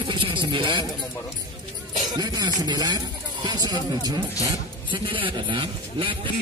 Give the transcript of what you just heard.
09 59 07 4 96 8.